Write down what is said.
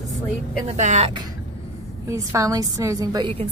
Asleep in the back. He's finally snoozing, but you can